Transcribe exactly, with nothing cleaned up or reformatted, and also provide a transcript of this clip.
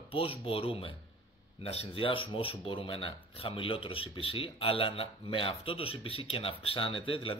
Πώς μπορούμε να συνδυάσουμε όσο μπορούμε ένα χαμηλότερο σι πι σι, αλλά να, με αυτό το σι πι σι και να αυξάνεται, δηλαδή.